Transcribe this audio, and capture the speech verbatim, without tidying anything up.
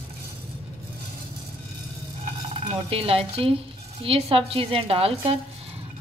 मोटी इलायची, ये सब चीज़ें डालकर।